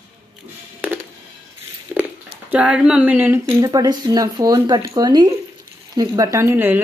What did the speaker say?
Sorry mummy, నేను కింద పడేస్తున్నా phone పట్టుకొని నీకు బఠానీలు.